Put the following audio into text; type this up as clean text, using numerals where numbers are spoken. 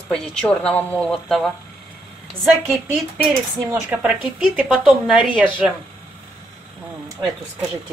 Господи, черного молотого. Закипит, перец немножко прокипит, и потом нарежем эту, скажите,